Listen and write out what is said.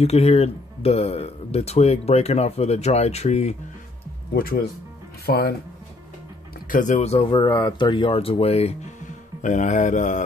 You could hear the twig breaking off of the dry tree, which was fun because it was over 30 yards away, and I had